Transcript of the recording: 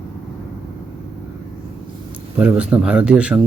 পরের প্রশ্ন, ভারতীয়।